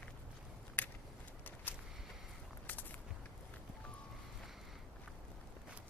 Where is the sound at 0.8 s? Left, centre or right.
Left.